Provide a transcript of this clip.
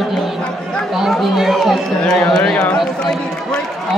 There you go, there you go.